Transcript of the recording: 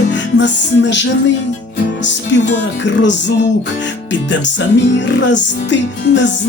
Наснажений співак розлук, підем самі, раз ти не.